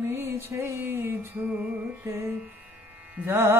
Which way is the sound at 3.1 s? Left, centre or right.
Right.